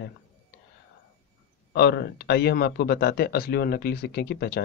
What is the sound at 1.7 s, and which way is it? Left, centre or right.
A man's voice, left.